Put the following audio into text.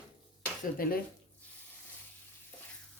เสิร์ฟได้เลย